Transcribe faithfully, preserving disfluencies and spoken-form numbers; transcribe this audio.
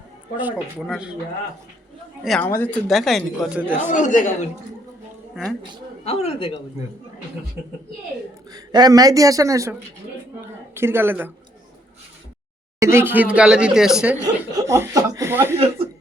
সর্বনাশ। এই আমাদের তো দেখায়নি কত দেশ। আমরাও দেখাবো। হ্যাঁ। আমরাও দেখাবো। এ মেহেদি হাসান, এসো, ক্ষীর গালে দাও। মেহেদি ক্ষীর গালে দিতে এসছে।